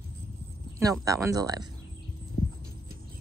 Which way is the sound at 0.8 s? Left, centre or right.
Centre.